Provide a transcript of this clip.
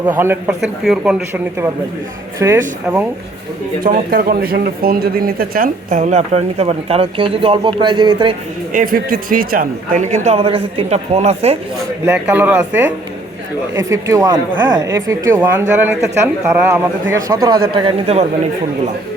100% pure condition নিতে পারবেন। Fresh এবং চমৎকার কন্ডিশনের ফোন যদি নিতে চান, তাহলে আপনারা নিতে পারেন। কারণ কেউ যদি অল্প প্রাইজের ভিতরে A53 চান, তাহলে কিন্তু আমাদের কাছে তিনটা ফোন আছে, ব্ল্যাক কালারও আছে। A51, হ্যাঁ, A51 যারা নিতে চান, তারা আমাদের থেকে 17,000 টাকায় নিতে পারবেন এই ফোনগুলো।